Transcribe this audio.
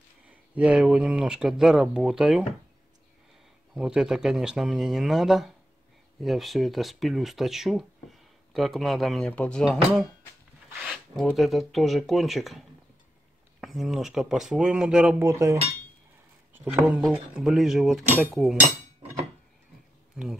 Я его немножко доработаю. Вот это, конечно, мне не надо. Я все это спилю, сточу. Как надо мне подзагну. Вот этот тоже кончик немножко по-своему доработаю, чтобы он был ближе вот к такому.